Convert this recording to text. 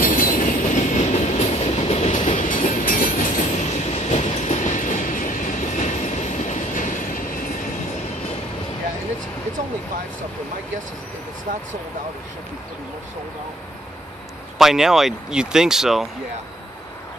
Yeah, and it's only 5 something. My guess is if it's not sold out, it should be pretty much sold out. By now, you'd think so. Yeah.